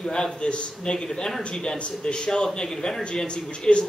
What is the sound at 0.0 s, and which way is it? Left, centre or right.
Speech, centre.